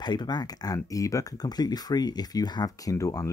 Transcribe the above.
paperback and ebook, and completely free if you have Kindle Unlimited.